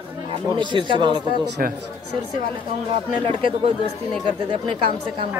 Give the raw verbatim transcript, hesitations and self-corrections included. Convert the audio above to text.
मालूम नहीं किसका दोस्त है। सिरसी वाले कहूँगा, अपने लड़के तो कोई दोस्ती नहीं करते थे, अपने काम से काम।